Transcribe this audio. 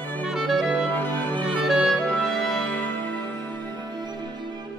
(no speech)